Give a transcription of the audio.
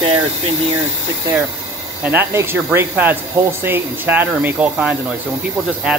There, spin here, stick there. And that makes your brake pads pulsate and chatter and make all kinds of noise. So when people just add